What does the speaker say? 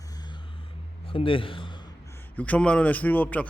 근데 6천만 원의 수입업자.